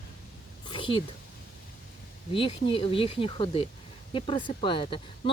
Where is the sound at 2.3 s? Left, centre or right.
Centre.